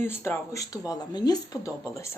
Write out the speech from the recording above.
Стравою. Куштувала, мені сподобалося.